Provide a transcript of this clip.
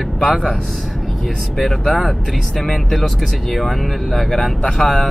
Pagas. Y es verdad, tristemente los que se llevan la gran tajada.